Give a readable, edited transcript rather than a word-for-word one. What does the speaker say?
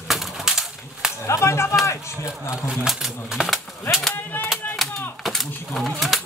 Dawaj, dawaj! Świetna kombinacja z nogi. Lej, lej, lej, lej go! Musi gonić.